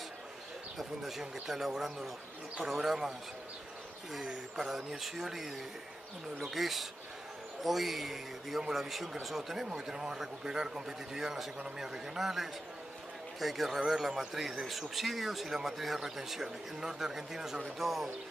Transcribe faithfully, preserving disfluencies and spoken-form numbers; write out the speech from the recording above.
La fundación que está elaborando los, los programas eh, para Daniel Scioli, de, bueno, lo que es hoy, digamos, la visión que nosotros tenemos, que tenemos que recuperar competitividad en las economías regionales, que hay que rever la matriz de subsidios y la matriz de retenciones. El norte argentino sobre todo.